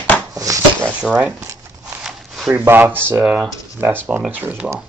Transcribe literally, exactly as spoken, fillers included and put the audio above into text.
Scratch right. Free box uh, basketball mixer as well.